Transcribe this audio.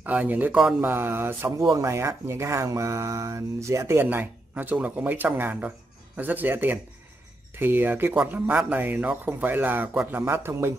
Những cái con mà sóng vuông này á, những cái hàng mà rẻ tiền này, nói chung là có mấy trăm ngàn thôi, nó rất rẻ tiền. Thì cái quạt làm mát này nó không phải là quạt làm mát thông minh.